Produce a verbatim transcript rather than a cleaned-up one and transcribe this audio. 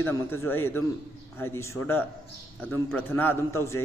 ꯒꯤꯗꯃꯛꯇꯁꯨ ꯑꯩ ꯑꯗꯨꯝ ꯍꯥꯏꯗꯤ ꯏꯁꯣꯔꯗ ꯑꯗꯨꯝ ꯄ꯭ꯔꯊꯅꯥ ꯑꯗꯨꯝ ꯇꯧꯖꯩ꯫